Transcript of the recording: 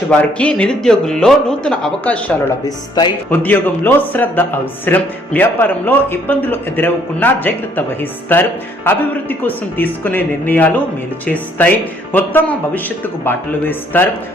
వారికి నిరుద్యోగుల్లో నూతన అవకాశాలు లభిస్తాయి. ఉద్యోగంలో శ్రద్ధ అవసరం. వ్యాపారంలో ఇబ్బందులు ఎదురవకుండా జాగ్రత్త వహిస్తారు. అభివృద్ధి కోసం తీసుకునే నిర్ణయాలు మేలు చేస్తాయి. ఉత్తమ భవిష్యత్తుకు బాటలు వేస్తారు.